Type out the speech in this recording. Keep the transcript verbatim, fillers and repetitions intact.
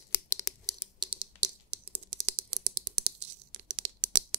(no speech)